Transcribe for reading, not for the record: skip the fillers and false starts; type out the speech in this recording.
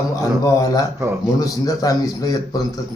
अनुभव आला. म्हणून सुद्धाच आम्ही समजा येतपर्यंत.